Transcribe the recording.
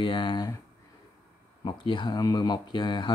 1 giờ, 11 giờ hơn.